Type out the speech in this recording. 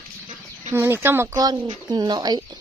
ມື້ນີ້ກຳມະກອນໜ້ອຍ.